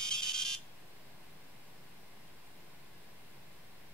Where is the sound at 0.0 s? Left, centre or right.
Centre.